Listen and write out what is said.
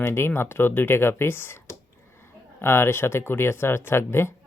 দিই, মাত্র 2 টাকা পিস। আর এর সাথে কুরিয়ার চার্জ থাকবে।